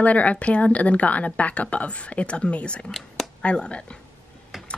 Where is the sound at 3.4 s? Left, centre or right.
Left.